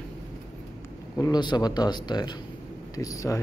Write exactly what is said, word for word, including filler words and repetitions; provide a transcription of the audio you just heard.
كله سبعتاش طير تسعة.